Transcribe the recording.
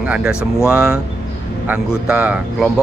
Anda semua anggota kelompok.